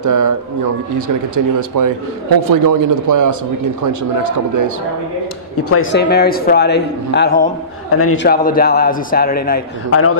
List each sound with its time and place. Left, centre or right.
0.0 s speech: right
5.6 s a man's voice: left
9.8 s a man's voice: left